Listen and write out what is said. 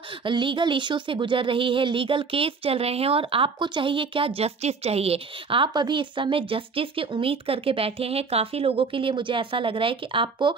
Legal issue से गुजर रही है, लीगल केस चल रहे हैं और आपको चाहिए क्या? जस्टिस चाहिए। आप अभी इस समय जस्टिस की उम्मीद करके बैठे हैं। काफ़ी लोगों के लिए मुझे ऐसा लग रहा है कि आपको